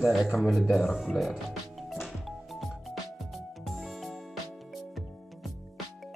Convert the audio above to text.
داعي أكمل الدائرة كلياتها.